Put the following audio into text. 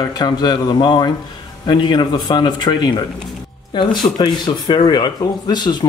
It comes out of the mine, and you can have the fun of treating it. Now this is a piece of ferroopal. This is